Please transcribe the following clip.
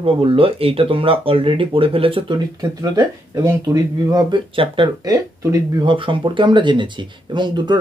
প্রাবল্য এইটা তোমরা অলরেডি পড়ে ফেলেছো তড়িৎ ক্ষেত্রতে, এবং তড়িৎ বিভব চ্যাপ্টার এ তড়িৎ বিভব সম্পর্কে আমরা জেনেছি, এবং দুটোর